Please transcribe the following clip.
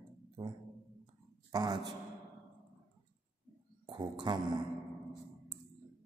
તો 5 ખોખામાં.